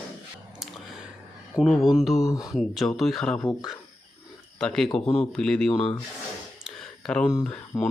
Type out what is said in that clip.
কোনো বন্ধু যতই খারাপ হোক, তাকে কখনো ফেলে দিও না, কারণ।